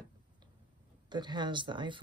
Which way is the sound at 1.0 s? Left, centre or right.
Centre.